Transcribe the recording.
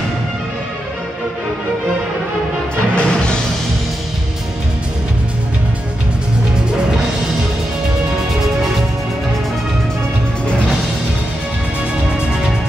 (no speech)